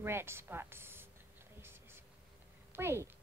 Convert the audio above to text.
Red spots places. Wait.